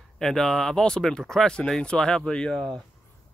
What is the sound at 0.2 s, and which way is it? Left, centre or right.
Speech, centre.